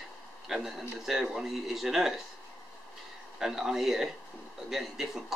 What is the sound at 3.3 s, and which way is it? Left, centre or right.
Speech, centre.